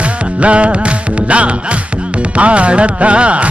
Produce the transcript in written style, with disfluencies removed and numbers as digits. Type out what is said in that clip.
லா லா ఆడతా.